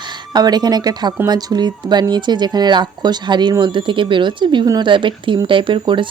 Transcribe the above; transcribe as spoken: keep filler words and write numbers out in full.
আবার এখানে একটা ঠাকুমার ঝুলি বানিয়েছে, যেখানে রাক্ষস হাড়ির মধ্যে থেকে বেরোচ্ছে, বিভিন্ন টাইপের থিম টাইপের করেছে।